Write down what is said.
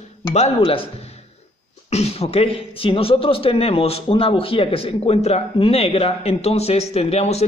Válvulas. ¿Ok? Si nosotros tenemos una bujía que se encuentra negra, entonces tendríamos el